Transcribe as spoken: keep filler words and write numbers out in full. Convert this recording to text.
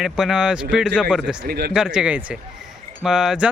पण स्पीड जबरदस्त. आणि घरचे घरचे गाईचे. मग.